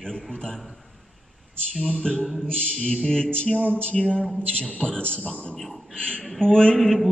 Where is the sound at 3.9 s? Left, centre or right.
Left.